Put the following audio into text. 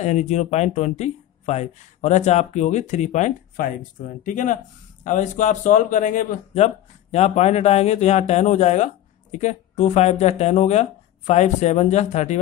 यानी 0.25, और एच आपकी होगी 3.5 स्टूडेंट, ठीक है ना। अब इसको आप सॉल्व करेंगे, जब यहाँ पॉइंट हटाएंगे तो यहाँ 10 हो जाएगा, ठीक है, 2 5 जा 10 हो गया, 5 7 जा 30।